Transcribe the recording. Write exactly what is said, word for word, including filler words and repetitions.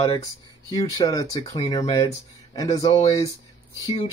Huge shout out to Cleaner Meds, and as always, huge